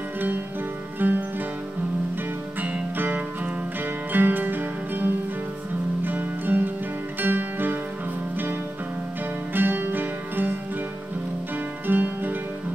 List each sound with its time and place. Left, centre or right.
0.9 s music: right
2.6 s music: right
9.5 s music: right
11.8 s music: right